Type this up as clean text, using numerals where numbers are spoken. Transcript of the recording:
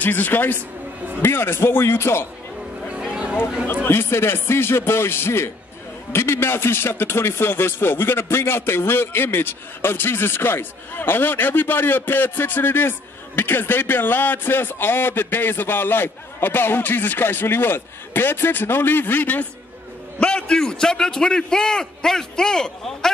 Jesus Christ? Be honest, what were you taught? You said that Caesar Borgia. Give me Matthew chapter 24 and verse 4. We're going to bring out the real image of Jesus Christ. I want everybody to pay attention to this because they've been lying to us all the days of our life about who Jesus Christ really was. Pay attention. Don't leave. Read this. Matthew chapter 24, verse 4.